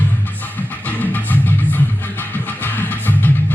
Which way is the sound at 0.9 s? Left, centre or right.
Left.